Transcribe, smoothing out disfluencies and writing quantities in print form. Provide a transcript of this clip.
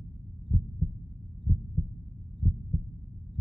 (no speech)